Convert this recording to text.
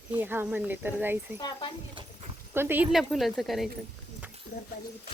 हे हा म्हणले तर जायचंय. कोणतं इथल्या फुलाचं करायचं?